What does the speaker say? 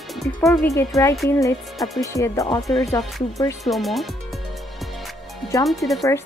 Before we get right in, let's appreciate the authors of Super Slowmo. Jump to the first